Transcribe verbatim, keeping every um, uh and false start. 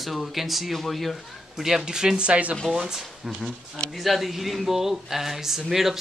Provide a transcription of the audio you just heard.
So you can see over here we have different size of balls. Mm-hmm. Uh, these are the healing ball. Uh, it's made of.